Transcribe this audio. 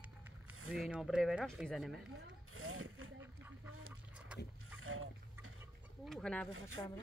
بینو بره براش ایزنمه. اوه هنا بخشام.